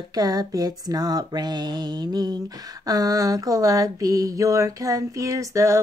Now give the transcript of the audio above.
Look up, it's not raining. Uncle Ugby, you're confused. The